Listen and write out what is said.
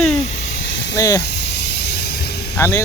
นี่ อันนี้